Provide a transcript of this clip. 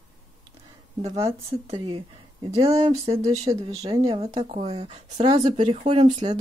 23. И делаем следующее движение вот такое. Сразу переходим в следующее.